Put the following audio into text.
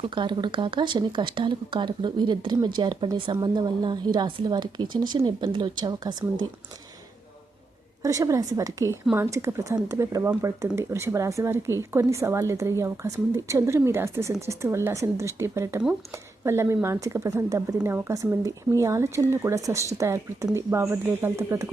కారకుడు కాక శని కష్టాలకు కారకుడు. వీరిద్దరి మధ్య ఏర్పడే సంబంధం వలన ఈ రాశుల వారికి చిన్న చిన్న ఇబ్బందులు వచ్చే అవకాశం ఉంది. వృషభ రాశి వారికి మానసిక ప్రశాంతతపై ప్రభావం పడుతుంది. వృషభ రాశి వారికి కొన్ని సవాళ్లు ఎదురయ్యే అవకాశం ఉంది. చంద్రుడు మీ రాశిలో సంచరిస్తూ వల్ల శని దృష్టి పడటము వల్ల మీ మానసిక ప్రశాంతత దెబ్బతినే అవకాశం ఉంది. మీ ఆలోచనలో కూడా స్పష్టత ఏర్పడుతుంది. భావోద్వేగాలతో ప్రతికూల.